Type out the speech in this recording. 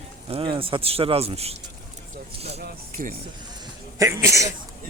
Ha, satışlar azmış. Satışlar az.